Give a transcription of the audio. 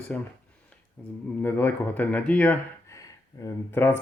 Недалеко готель Надія.